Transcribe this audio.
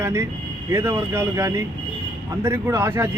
కానీ పేద వర్గాలు కానీ అందరికీ కూడా ఆశా.